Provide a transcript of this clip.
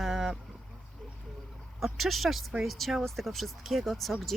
Oczyszczasz swoje ciało z tego wszystkiego, co gdzieś